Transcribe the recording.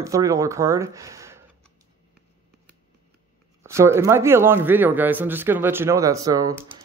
$30 card. So it might be a long video, guys. I'm just going to let you know that. So.